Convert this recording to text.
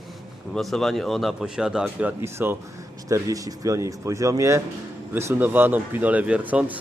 Mocowanie ona posiada akurat ISO 40 w pionie i w poziomie, wysunowaną pinolę wiercącą.